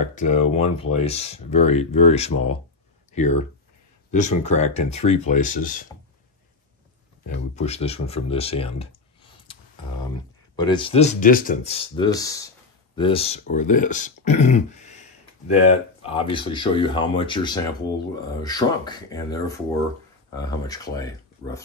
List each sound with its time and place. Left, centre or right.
0.0 s speech: centre
4.1 s speech: centre
7.2 s speech: centre
10.5 s speech: centre
16.0 s speech: centre